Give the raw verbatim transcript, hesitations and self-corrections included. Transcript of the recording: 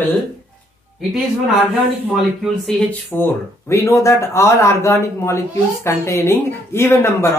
It is one organic molecule C H four. We know that all organic molecules containing even number.